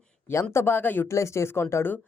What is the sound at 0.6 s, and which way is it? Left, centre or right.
Speech, left.